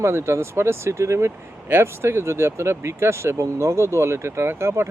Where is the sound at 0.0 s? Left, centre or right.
Right.